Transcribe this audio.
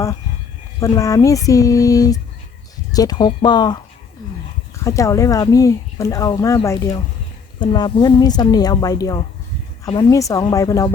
เพิ่นว่ามี476บ่ เขาเจ้าเลยว่ามีเพิ่นเอามาใบเดียว เพิ่นว่าเงินมีส่ำนี้เอาใบเดียว ถ้ามันมีสองใบเพิ่นเอา